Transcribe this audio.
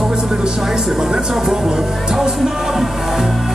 Always a little scheiße, but that's our problem. Tausend Namen!